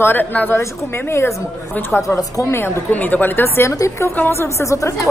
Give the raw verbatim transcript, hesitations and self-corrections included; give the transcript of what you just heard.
Hora, nas horas de comer mesmo. vinte e quatro horas comendo comida com a letra C, não tem porque eu ficar mostrando pra vocês outra coisa.